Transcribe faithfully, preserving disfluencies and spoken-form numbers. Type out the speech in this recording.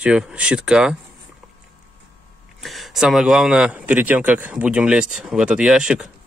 Щитка. Самое главное, перед тем, как будем лезть в этот ящик,